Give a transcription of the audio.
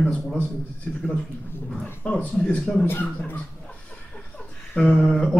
À ce moment-là, c'est plus gratuit. Ah, si, esclave aussi, c'est possible. On